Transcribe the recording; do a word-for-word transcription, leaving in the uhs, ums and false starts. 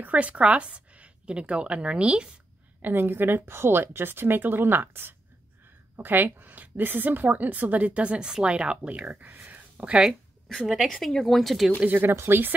Crisscross. You're gonna go underneath, and then you're gonna pull it just to make a little knot. Okay, this is important so that it doesn't slide out later. Okay, so the next thing you're going to do is you're gonna place